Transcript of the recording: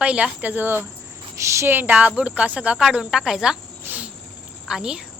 पहिल्या त्याचं शेंडा बुडका सगळा काढून टाकायचा आणि.